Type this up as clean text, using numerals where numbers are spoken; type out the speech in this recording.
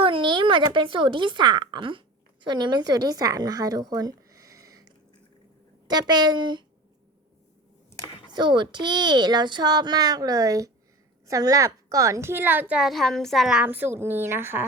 ตรนี้เหมือนจะเป็นสูตรที่3สูตรนี้เป็นสูตรที่3นะคะทุกคน จะเป็น สูตรที่เราชอบมากเลย สำหรับก่อนที่เราจะทำสลามสูตรนี้นะคะ